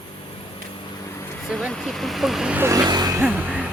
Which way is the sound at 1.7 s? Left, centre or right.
Centre.